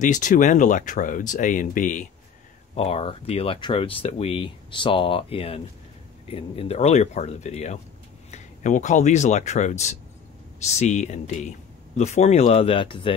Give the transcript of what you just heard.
These two end electrodes, A and B, are the electrodes that we saw in the earlier part of the video. And we'll call these electrodes C and D. The formula that